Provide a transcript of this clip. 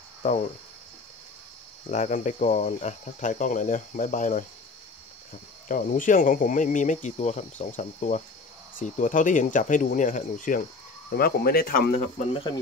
ต้อง ลากันไปก่อนอ่ะทักทายกล้องหน่อยเนี่ย bye bye หน่อย ครับก็หนูเชื่องของผมไม่มีไม่กี่ตัวครับ2-3 ตัว4 ตัวเท่าที่เห็นจับให้ดูเนี่ยฮะหนูเชื่องแต่ว่าผมไม่ได้ทำนะครับมันไม่ค่อยมี